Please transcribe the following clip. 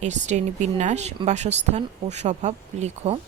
এর শ্রেণীবিন্যাস, বাসস্থান ও স্বভাব লিখো।